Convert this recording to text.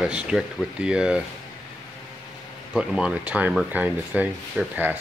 Strict with the putting them on a timer kind of thing. They're past.